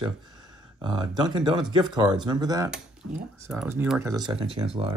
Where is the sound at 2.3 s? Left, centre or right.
Centre.